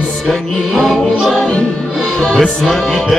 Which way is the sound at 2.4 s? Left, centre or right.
Centre.